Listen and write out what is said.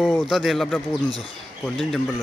ཨོ་ད་དེ་སློབ་གྲྭ་ཕྲུ་གུ་དེ་ཚོ་གོལ་ཌེན་ཊེམ་པལ་ལ།